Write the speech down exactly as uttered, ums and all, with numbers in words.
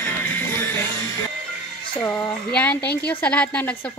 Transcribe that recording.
So, yan. Thank you sa lahat ng nag-support.